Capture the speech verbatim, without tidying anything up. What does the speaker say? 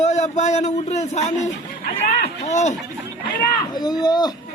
அப்பா, என்ன விட்டுரு சாமி. ஐயோ.